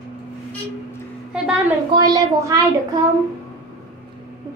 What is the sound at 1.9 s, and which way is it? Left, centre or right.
Speech, centre.